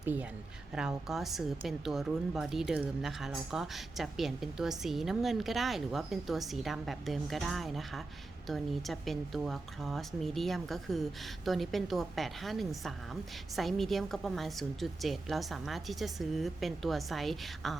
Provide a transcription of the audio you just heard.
เปลี่ยน เราก็ซื้อเป็นตัวรุ่น body เดิมนะคะ เราก็จะเปลี่ยนเป็นตัวสีน้ำเงินก็ได้ หรือว่าเป็นตัวสีดำแบบเดิมก็ได้นะคะ ตัวนี้จะเป็นตัว cross medium ก็คือตัวนี้เป็นตัว 8513 ไซส์ medium ก็ประมาณ 0.7 เราสามารถที่จะซื้อเป็นตัวไซส์